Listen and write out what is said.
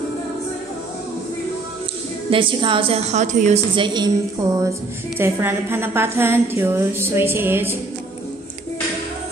Let's check out how to use the input, the front panel button to switch it.